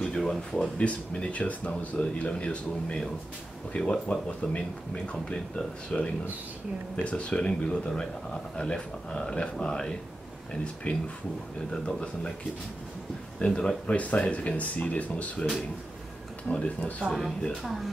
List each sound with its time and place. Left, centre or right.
0.0 s a sound: centre
0.8 s speech: left
13.4 s speech: centre
13.8 s speech: left
15.3 s speech: centre
16.4 s speech: left